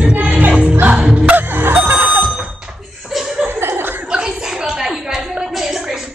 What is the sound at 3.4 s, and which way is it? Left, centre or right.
Chuckle, right.